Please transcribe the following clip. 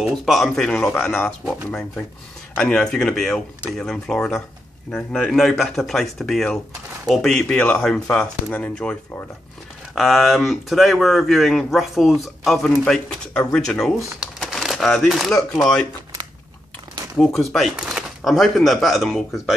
But I'm feeling a lot better now, that's what the main thing. And you know, if you're going to be ill, be ill in Florida. You know, no better place to be ill. Or be ill at home first and then enjoy Florida. Today we're reviewing Ruffles Oven Baked Originals. These look like Walker's Baked. I'm hoping they're better than Walker's Baked.